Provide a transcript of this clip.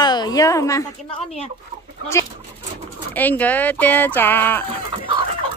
Giờ mà. Em cái tia chả.